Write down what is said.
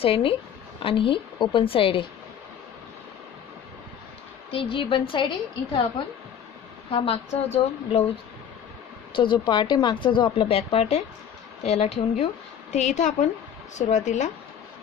साईडनी आणि ही open side आहे. ती जी बंद साईड आहे, इथं आपण हा मागचा जो ब्लाऊजचा जो पार्ट आहे, मागचा जो आपला बॅक पार्ट आहे, त्याला ठेवून घेऊ. ते इथं आपण सुरुवातीला.